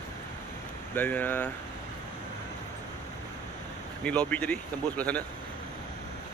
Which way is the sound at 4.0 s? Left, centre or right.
Centre.